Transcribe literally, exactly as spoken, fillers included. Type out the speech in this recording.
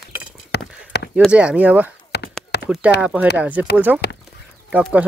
यो चाहिँ हामी अब खुट्टा पखेटाहरू चाहिँ पोल्छौँ टक्क।